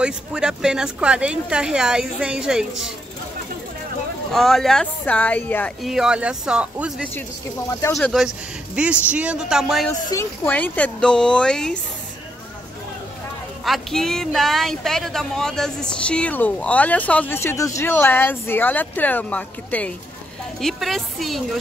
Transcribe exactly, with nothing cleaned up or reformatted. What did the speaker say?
Por apenas quarenta reais, hein, gente? Olha a saia e olha só os vestidos que vão até o G dois, vestindo tamanho cinquenta e dois. Aqui na Império da Modas Estilo. Olha só os vestidos de lese, olha a trama que tem. E precinho.